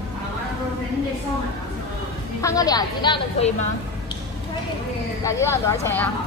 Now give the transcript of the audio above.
看个俩鸡蛋的可以吗？可以。俩鸡蛋多少钱呀？